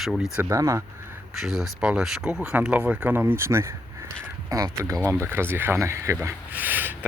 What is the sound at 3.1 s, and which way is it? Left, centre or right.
Speech, right.